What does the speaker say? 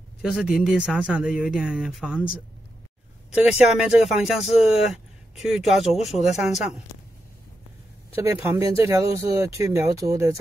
就是点点散散的有一点房子。这个下面这个方向是去抓竹鼠的山上，这边旁边这条路是去苗族的。